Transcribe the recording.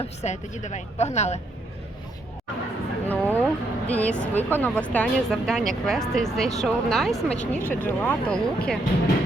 Все, тоді давай, погнали. Ну, Денис виконав останнє завдання квесту і знайшов найсмачніше джелато Луки.